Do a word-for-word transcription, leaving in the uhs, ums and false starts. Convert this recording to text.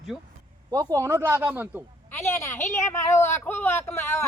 જો કો કોનો જ લાગે મન તો. અલે નહીં લે, મારો આખું વાંકમાં.